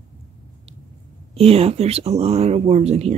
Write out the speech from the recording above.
Yeah, there's a lot of worms in here.